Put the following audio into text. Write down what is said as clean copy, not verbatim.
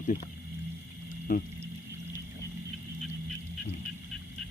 สิ